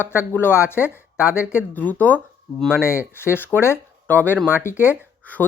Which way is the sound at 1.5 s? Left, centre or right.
Left.